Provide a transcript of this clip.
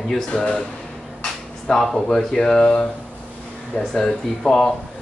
Use the stuff over here. There's a default.